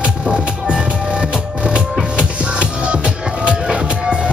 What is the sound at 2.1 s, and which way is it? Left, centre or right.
Music, right.